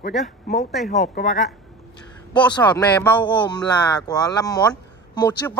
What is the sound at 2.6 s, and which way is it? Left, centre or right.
Speech, centre.